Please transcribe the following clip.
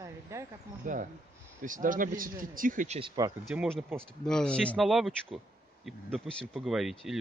Да, как можно Да. То есть должна быть все-таки тихая часть парка, где можно просто сесть на лавочку и, допустим, поговорить. Или